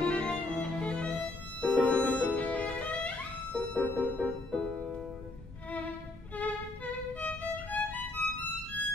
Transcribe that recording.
(no speech)